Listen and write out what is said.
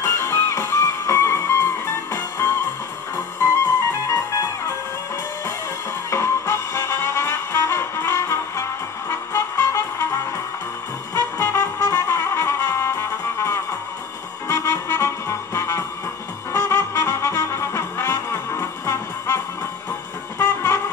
(no speech)